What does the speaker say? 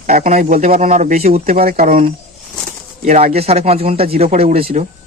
এখন আমি বলতে পারবো না, আরো বেশি উঠতে পারে, কারণ এর আগে 5.5 ঘন্টা 0 পরে উড়েছিল।